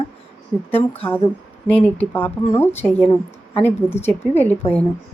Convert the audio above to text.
యుక్తము కాదు. నేనిట్టి పాపమును చెయ్యను అని బుద్ధి చెప్పి వెళ్ళిపోయాను.